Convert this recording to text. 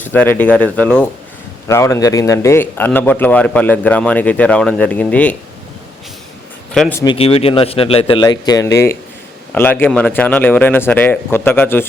రెడ్డి గారి జతలు రావడం జరిగిందండి. అన్నబొట్ల వారిపల్లె గ్రామానికి అయితే రావడం జరిగింది. ఫ్రెండ్స్, మీకు ఈ వీడియో నచ్చినట్లయితే లైక్ చేయండి. అలాగే మన ఛానల్ ఎవరైనా సరే కొత్తగా చూసి